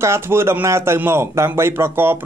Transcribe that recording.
ការធ្វើដំណើរទៅមកដើម្បីប្រកប។